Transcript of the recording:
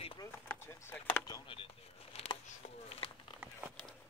They wrote 10-second donut in there. I'm not sure.